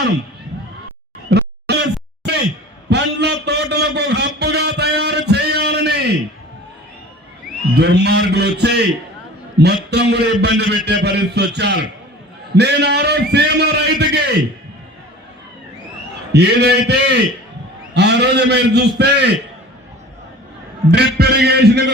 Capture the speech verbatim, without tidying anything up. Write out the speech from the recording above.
పండ్ల తోటలకు హబ్బుగా తయారు చేయాలని దుర్మార్గులు వచ్చి మొత్తం కూడా ఇబ్బంది పెట్టే పరిస్థితి వచ్చారు. నేను ఆ రోజు సీమ రైతుకి ఏదైతే ఆ రోజు మీరు చూస్తే డ్రిప్ ఇరిగేషన్.